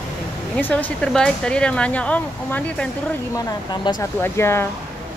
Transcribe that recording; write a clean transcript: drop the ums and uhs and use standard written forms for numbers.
Ini solusi terbaik. Tadi ada yang nanya, Om Andi Venturer gimana? Tambah satu aja.